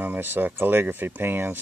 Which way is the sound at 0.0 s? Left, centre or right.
Right.